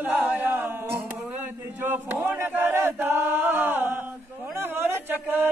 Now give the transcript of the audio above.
लाया। ओ कु'न तिजो फोन करदा, कु'न होर चक्कर।